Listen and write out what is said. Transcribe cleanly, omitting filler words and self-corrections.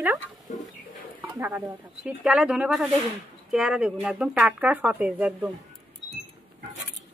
ঢাকা দেওয়া থাক। শীতকালে ধনে পাতা দেখুন, চেহারা দেখুন, একদম টাটকা সতেজ একদম।